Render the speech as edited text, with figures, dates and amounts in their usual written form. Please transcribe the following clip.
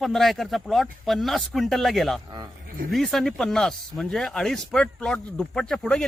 15 एकरचा plot 50 क्विंटलला गेला. 20 आणि 50 म्हणजे अडीच पट प्लॉट दुप्पटच्या पुढे गेले.